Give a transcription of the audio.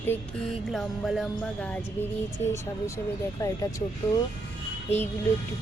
কি লম্বা লম্বা গাছ বেরিয়েছে সবে সবে, দেখো এটা ছোট, এইগুলো একটু।